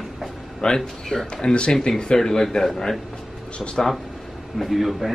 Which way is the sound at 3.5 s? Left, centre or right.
Left.